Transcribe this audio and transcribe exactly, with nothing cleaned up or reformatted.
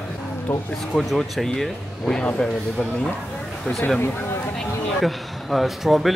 तो इसको जो चाहिए वो यहाँ पे अवेलेबल नहीं है, तो इसलिए हम लोग स्ट्रॉबेरी।